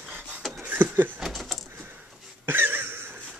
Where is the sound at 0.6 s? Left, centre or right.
Right.